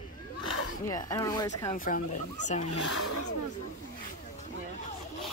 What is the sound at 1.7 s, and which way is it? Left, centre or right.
Speech, left.